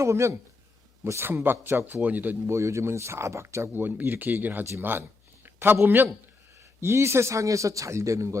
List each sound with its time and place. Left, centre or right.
0.0 s a man's voice: right
2.5 s speech: right
3.7 s a man's voice: right
6.8 s a man's voice: right